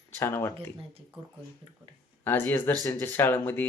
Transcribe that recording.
छान वाटते. घेत नाही ती कुरकुरे फिरकुरे. आज यश दर्शनच्या शाळेमध्ये.